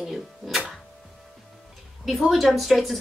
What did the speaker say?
You. Before we jump straight into